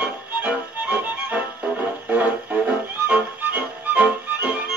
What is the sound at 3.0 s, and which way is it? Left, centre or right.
Music, right.